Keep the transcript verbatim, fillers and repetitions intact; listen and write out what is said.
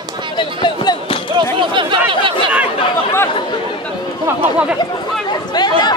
Come on, come on, come on.